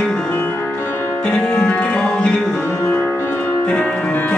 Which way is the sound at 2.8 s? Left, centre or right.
Left.